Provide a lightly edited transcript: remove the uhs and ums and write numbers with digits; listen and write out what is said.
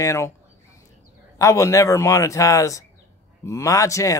Channel. I will never monetize my channel.